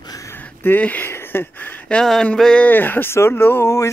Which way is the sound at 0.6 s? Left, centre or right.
Left.